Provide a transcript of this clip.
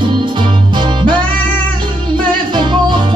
Man made the boat.